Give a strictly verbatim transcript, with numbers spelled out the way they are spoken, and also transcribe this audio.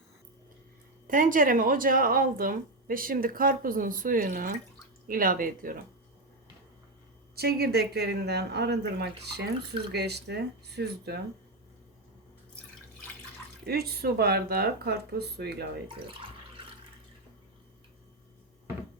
Tenceremi ocağa aldım ve şimdi karpuzun suyunu ilave ediyorum. Çekirdeklerinden arındırmak için süzgeçte süzdüm. üç su bardağı karpuz suyu ilave ediyorum.